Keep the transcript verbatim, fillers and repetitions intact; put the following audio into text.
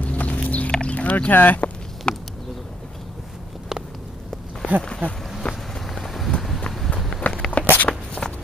Okay.